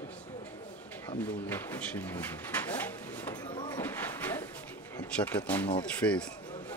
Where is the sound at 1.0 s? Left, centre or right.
Centre.